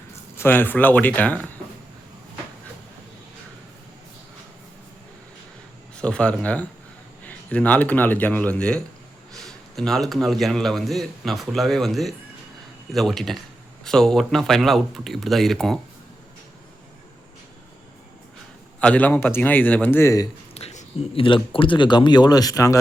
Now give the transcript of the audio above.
So ஃபுல்லாக ஒட்டிட்டேன். So பாருங்கள், இது 4க்கு 4 ஜன்னல் வந்து, இந்த 4க்கு 4 ஜன்னலில் வந்து நான் ஃபுல்லாகவே வந்து இதை ஒட்டிட்டேன். ஸோ ஒட்டினா ஃபைனலாக அவுட்புட் இப்படி தான் இருக்கும். அது இல்லாமல் பார்த்தீங்கன்னா இதில் வந்து இதில் கொடுத்துருக்க கம் எவ்வளோ ஸ்ட்ராங்காக.